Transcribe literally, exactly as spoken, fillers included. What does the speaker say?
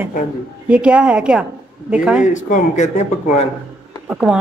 हाँ जी। ये क्या है, क्या दिखाएं? ये इसको हम कहते हैं पकवान। पकवान।